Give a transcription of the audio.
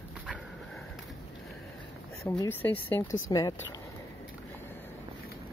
São 1.600 metros.